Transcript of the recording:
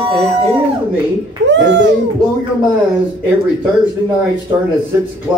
And Anthony, and they blow your minds every Thursday night starting at 6 o'clock.